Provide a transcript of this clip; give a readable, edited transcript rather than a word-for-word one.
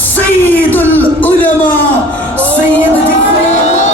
Sayyidul Ulama Sayyid Jifri.